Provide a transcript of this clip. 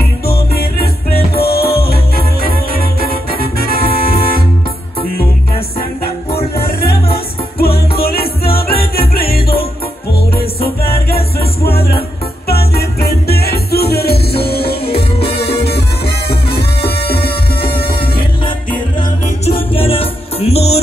Brindo mi respeto. Nunca se anda por las ramas cuando les habla de pleito. Por eso carga su escuadra para defender su derecho. En la tierra michoacana no.